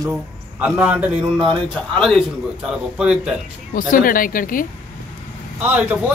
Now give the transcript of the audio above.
అన్న అంటే నేనున్నా అని చాలా చేసిండు. చాలా గొప్ప వ్యక్తి ఆయన. వస్తుంటాడా ఇక్కడికి? ఇట్లా ఫోన్.